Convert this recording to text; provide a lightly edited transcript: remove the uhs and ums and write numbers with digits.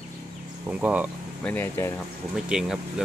ผมก็ไม่แน่ใจนะครับ ผมไม่เก่งครับเรื่อง